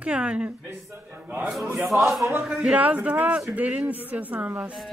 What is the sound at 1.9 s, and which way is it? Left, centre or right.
A man's voice, right.